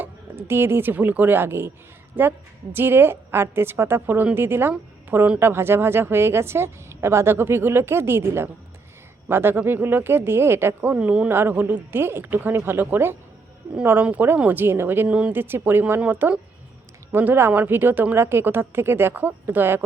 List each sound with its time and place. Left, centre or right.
0.0 s speech: right
5.1 s speech: centre
5.4 s a woman's voice: right
11.3 s speech: right
15.0 s speech: centre
15.3 s speech: right